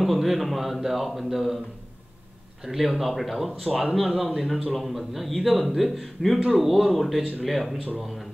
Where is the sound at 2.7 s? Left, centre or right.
Centre.